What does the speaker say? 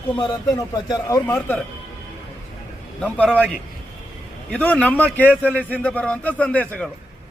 ಕುಮಾರ್ ಅಂತ ನಾವು ಪ್ರಚಾರ ಅವ್ರು ಮಾಡ್ತಾರೆ ನಮ್ಮ ಪರವಾಗಿ. ಇದು ನಮ್ಮ KSLS ಇಂದ ಬರುವಂತ ಸಂದೇಶಗಳು.